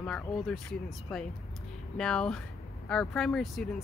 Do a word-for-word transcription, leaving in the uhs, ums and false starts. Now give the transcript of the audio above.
Our older students play. Now, our primary students